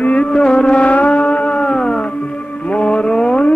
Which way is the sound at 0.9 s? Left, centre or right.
Left.